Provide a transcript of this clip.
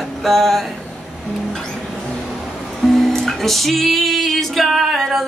Back. And she's got a